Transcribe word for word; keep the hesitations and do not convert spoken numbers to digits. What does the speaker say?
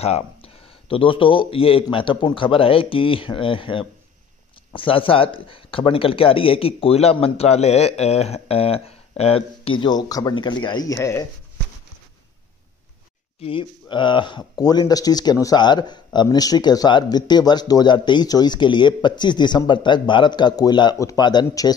था। तो दोस्तों ये एक महत्वपूर्ण खबर है कि साथ साथ खबर निकल के आ रही है कि कोयला मंत्रालय की जो खबर निकल के आई है कि कोल इंडस्ट्रीज के अनुसार, मिनिस्ट्री के अनुसार वित्तीय वर्ष दो हज़ार तेईस चौबीस के लिए पच्चीस दिसंबर तक भारत का कोयला उत्पादन छह।